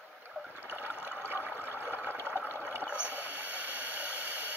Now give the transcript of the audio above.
(no speech)